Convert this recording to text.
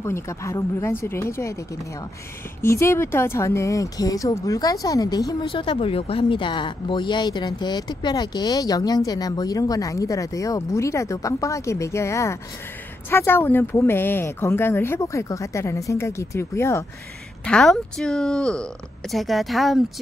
보니까 바로 물관수를 해줘야 되겠네요. 이제부터 저는 계속 물관수하는데 힘을 쏟아보려고 합니다. 뭐 이 아이들한테 특별하게 영양제나 뭐 이런 건 아니더라도요, 물이라도 빵빵하게 먹여야 찾아오는 봄에 건강을 회복할 것 같다라는 생각이 들고요. 제가 다음 주